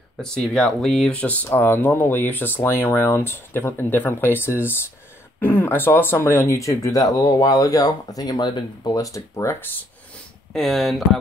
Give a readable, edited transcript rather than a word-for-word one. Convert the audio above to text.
Let's see, you've got leaves, just normal leaves, just laying around in different places. I saw somebody on YouTube do that a little while ago. I think it might have been Ballistic Bricks. And I